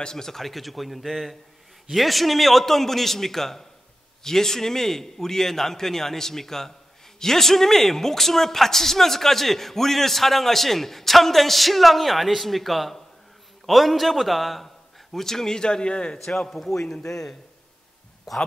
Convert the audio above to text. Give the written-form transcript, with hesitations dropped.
말씀에서 가르쳐 주고 있는데 예수님이 어떤 분이십니까? 예수님이 우리의 남편이 아니십니까? 예수님이 목숨을 바치시면서까지 우리를 사랑하신 참된 신랑이 아니십니까? 언제보다 지금 이 자리에 제가 보고 있는데.